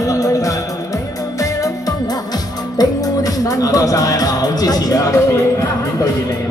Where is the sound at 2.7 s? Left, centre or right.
Left.